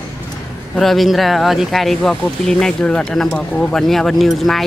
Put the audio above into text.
रविन्द्र अधिकारी गएको प्लेनै दुर्घटना भएको हो भन्ने अब न्युजमा।